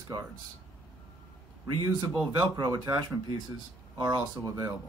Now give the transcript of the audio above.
Guards. Reusable Velcro attachment pieces are also available.